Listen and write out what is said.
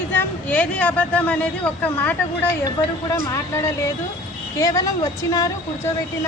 నిజం ఏది అబద్ధం అనేది ఒక్క మాట కూడా ఎవ్వరు కూడా మాట్లాడలేదు. కేవలం వచ్చినారు, కూర్చోబెట్టినారు.